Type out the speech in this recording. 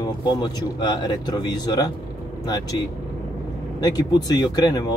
Pomoću retrovizora, znači neki put se i okrenemo.